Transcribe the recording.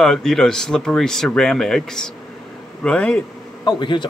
You know, slippery ceramics, right? Oh, here's